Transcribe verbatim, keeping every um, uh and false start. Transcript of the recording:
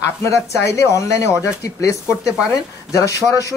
আপনারা চাইলে অনলাইনে অর্ডারটি প্লেস করতে পারেন। যারা সরাসরি